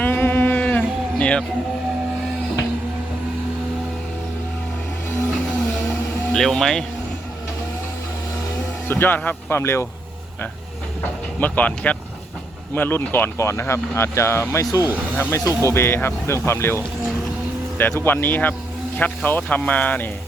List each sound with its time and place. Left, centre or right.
0.0 s a sound: left
6.3 s speech: centre
8.9 s speech: left
9.6 s speech: left
11.3 s speech: left
13.3 s speech: left